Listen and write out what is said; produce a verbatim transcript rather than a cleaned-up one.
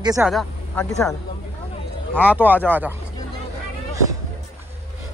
आगे से आजा, आगे से आजा। हाँ तो आजा आजा।